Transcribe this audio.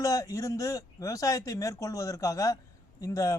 இருந்து விவசாயத்தை மேற்கொள்வதற்காக இந்த